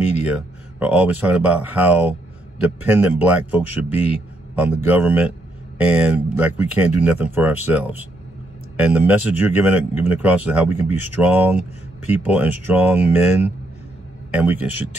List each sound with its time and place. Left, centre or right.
0.3 s a man's voice: centre